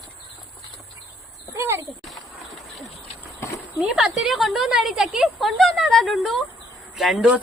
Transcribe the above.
നീ 10 രൂപ കൊണ്ടുവന്നാടി ചക്കി, കൊണ്ടുവന്നാടാ ഡുണ്ടു. 2 ദിവസം.